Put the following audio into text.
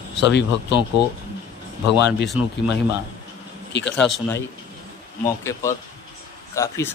सभी भक्तों को भगवान विष्णु की महिमा की कथा सुनाई। मौके पर काफ़ी।